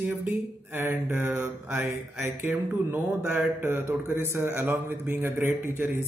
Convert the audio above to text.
CFD, and I came to know that Todkari sir, along with being a great teacher,